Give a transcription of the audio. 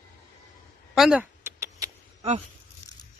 Panda. Oh.